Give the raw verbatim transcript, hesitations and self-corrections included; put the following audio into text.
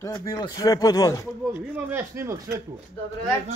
To je bilo sve, Sve pod vodom. Pod vodu. Imam ja snimak sve tu. Dobro veče.